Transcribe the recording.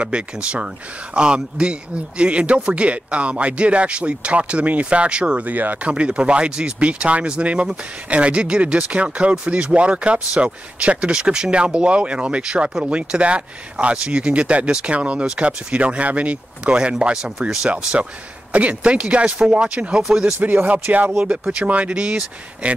A big concern. And don't forget, I did actually talk to the manufacturer or the company that provides these, Beektime is the name of them, and I did get a discount code for these water cups, so check the description down below and I'll make sure I put a link to that so you can get that discount on those cups. If you don't have any, go ahead and buy some for yourself. So again, thank you guys for watching. Hopefully this video helped you out a little bit, put your mind at ease, and